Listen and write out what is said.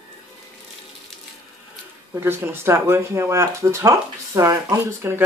We're just going to start working our way up to the top. So I'm just going to go